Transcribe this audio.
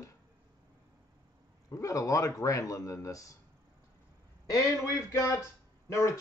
We've got a lot of Granlund in this. And we've got number